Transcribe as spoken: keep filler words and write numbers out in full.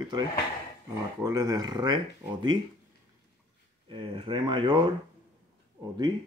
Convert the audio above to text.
Y tres, los acordes de re o di, eh, re mayor o di.